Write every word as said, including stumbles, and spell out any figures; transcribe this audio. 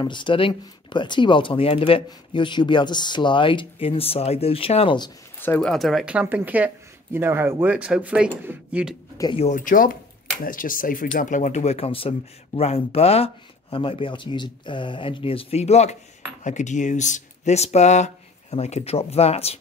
Studding, put a T-bolt on the end of it, you'll be able to slide inside those channels. So our direct clamping kit, you know how it works, hopefully. You'd get your job. Let's just say, for example, I want to work on some round bar. I might be able to use an uh, engineer's V-block. I could use this bar and I could drop that.